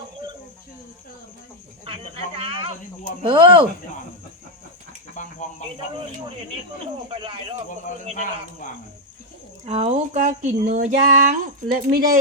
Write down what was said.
เออ บางพองบางพอง เอาก็กินเนื้อย่างและไม่ได้